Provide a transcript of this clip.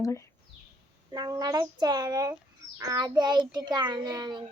ഞങ്ങളുടെ ചാനൽ ആദ്യമായിട്ട് കാണുകയാണെങ്കിൽ.